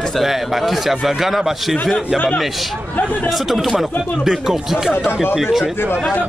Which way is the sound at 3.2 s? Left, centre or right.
Centre.